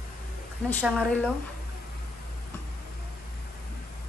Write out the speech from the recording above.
Kana siya nga relo.